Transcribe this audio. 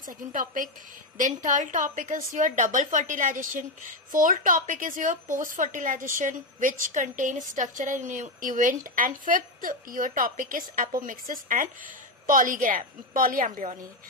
Second topic. Then third topic is your double fertilization. Fourth topic is your post fertilization, which contains structure and event. And fifth your topic is apomixis and polyembryony.